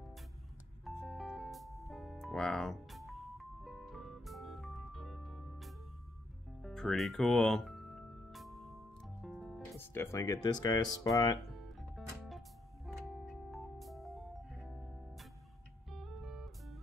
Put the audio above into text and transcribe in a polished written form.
Wow. Pretty cool. Let's definitely get this guy a spot.